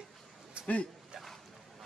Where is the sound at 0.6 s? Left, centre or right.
Left.